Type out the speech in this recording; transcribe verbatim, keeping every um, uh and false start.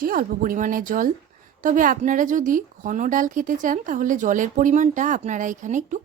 অল্প পরিমাণে জল। তবে আপনারা যদি ঘন ডাল খেতে চান তাহলে জলের পরিমাণটা আপনারা এখানে একটু।